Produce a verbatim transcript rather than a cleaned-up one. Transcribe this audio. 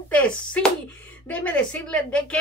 Sí, déjeme decirles de que